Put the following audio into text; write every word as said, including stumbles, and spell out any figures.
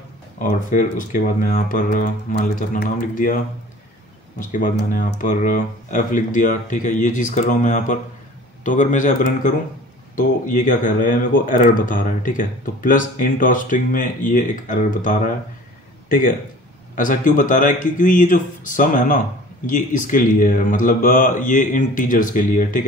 और फिर उसके बाद मैं यहाँ पर मान लेते अपना नाम लिख दिया, उसके बाद मैंने यहाँ पर एफ लिख दिया, ठीक है। ये चीज़ कर रहा हूँ मैं यहाँ पर। तो अगर मैं इसे अब रन करूँ तो ये क्या कह रहा है, मेरे को एरर बता रहा है, ठीक है। तो प्लस इंट और स्ट्रिंग में ये एक एरर बता रहा है, ठीक है। ऐसा क्यों बता रहा है? क्योंकि ये जो सम है ना ये इसके लिए है, मतलब ये इंटीजर्स के लिए है, ठीक है।